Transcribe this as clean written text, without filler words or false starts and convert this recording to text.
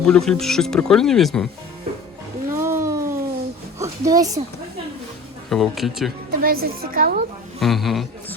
Бульок ліпше щось прикольне візьмемо? Ну, дивися, Hello Kitty. Тебе зацікавило? Угу.